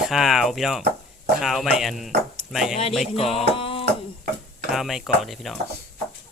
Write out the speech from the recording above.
ข้าวพี่น้อง ข้าวไม้อัน ไม้หยัง ไม้กอก ข้าวไม้กอกเด้พี่น้อง